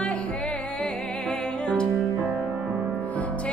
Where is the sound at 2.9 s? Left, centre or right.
Left.